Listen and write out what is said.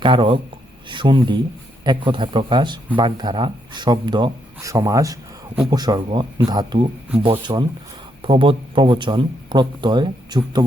কারক, সন্ধি, এক কথায় প্রকাশ, বাগধারা, শব্দ, সমাস, উপসর্গ, ধাতু, বচন, প্রবচন, প্রত্যয়, যুক্ত।